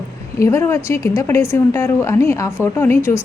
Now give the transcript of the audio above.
ఎవరు వచ్చి కింద పడేసి ఉంటారు అని ఆ ఫోటోని చూస్తూ.